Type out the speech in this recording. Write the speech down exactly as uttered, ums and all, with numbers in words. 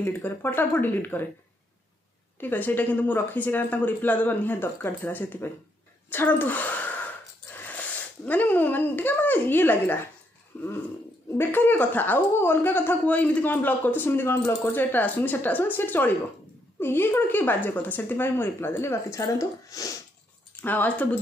Delete କରେ, ଫଟାଫଟ delete କରେ। ଠିକ୍ ଅଛି, ସେଇଟା କିନ୍ତୁ ମୁଁ ରଖିଛି, କାରଣ ତାଙ୍କୁ ରିପ୍ଲାଏ ଦେବା ନିହାତି ଦରକାର ଥିଲା, ସେଥିପାଇଁ। ଛାଡ଼ନ୍ତୁ, ମାନେ ମୁଁ ମାନେ ଟିକେ ମାନେ ଇଏ ଲାଗିଲା, ବେକାରିଆ କଥା। ଆଉ ଅଲଗା କଥା କୁହ, ଏମିତି କ'ଣ ବ୍ଲକ୍ କରୁଛ, ସେମିତି କ'ଣ ବ୍ଲକ୍ କରୁଛ, ଏଟା ଆସୁନି, ସେଟା ଆସୁନି, ସେ ଚଳିବ। ଇଏ କ'ଣ କିଏ ବାଜେ କଥା, ସେଥିପାଇଁ ମୁଁ ରିପ୍ଲାଏ ଦେଲି। ବାକି ଛାଡ଼ନ୍ତୁ। ଆଉ ଆଜି ତ।